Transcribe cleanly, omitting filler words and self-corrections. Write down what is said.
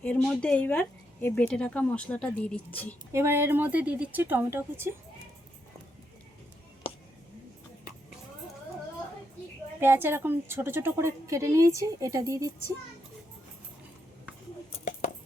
এর মধ্যে এইবার এই বেটে রাখা মশলাটা দিয়ে দিচ্ছি। এবার এর মধ্যে দিয়ে দিচ্ছি টমেটো কুচি, পেঁয়াজ এরকম ছোটো ছোটো করে কেটে নিয়েছি, এটা দিয়ে দিচ্ছি।